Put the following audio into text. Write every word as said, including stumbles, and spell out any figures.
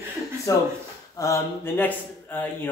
So um, the next, uh, you know.